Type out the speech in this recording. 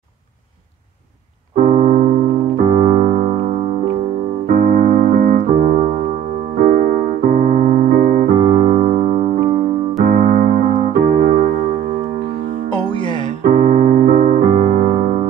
Oh yeah.